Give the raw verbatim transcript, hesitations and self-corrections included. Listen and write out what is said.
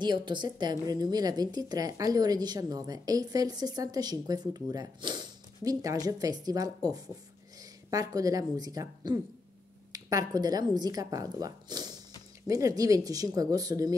otto settembre duemilaventitré alle ore diciannove, Eiffel sessantacinque Future Vintage Festival Off Off, Parco della Musica, Parco della Musica, Padova. Venerdì venticinque agosto.